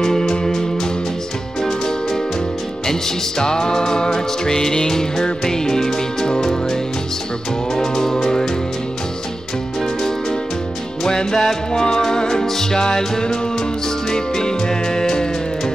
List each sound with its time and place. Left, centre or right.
0.0 s music: centre
2.9 s music: left
7.7 s music: centre
11.1 s music: left